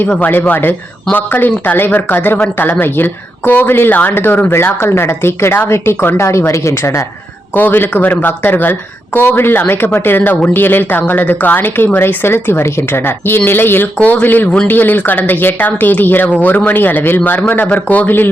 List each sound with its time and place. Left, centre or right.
0.2 s speech: left
7.5 s speech: left